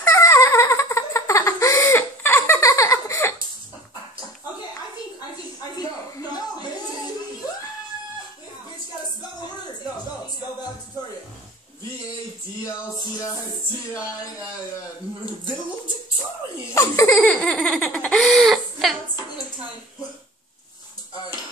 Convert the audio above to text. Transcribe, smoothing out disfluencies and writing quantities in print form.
Okay, I think No, no, bitch. This bitch gotta spell the word. No, spell valedictorian. VADLCITIN. Valedictorian. Now it's clean up time. All right.